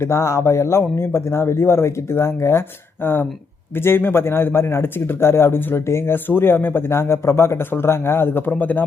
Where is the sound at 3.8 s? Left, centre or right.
Left.